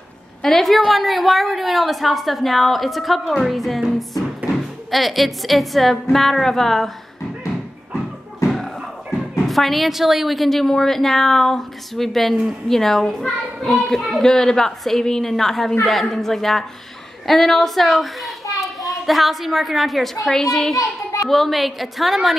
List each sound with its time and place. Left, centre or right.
0.4 s a woman's voice: centre
4.9 s a woman's voice: centre
9.5 s a woman's voice: centre